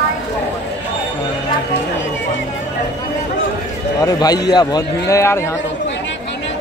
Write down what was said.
अरे भाई यार बहुत भीड़ है यार यहाँ तो।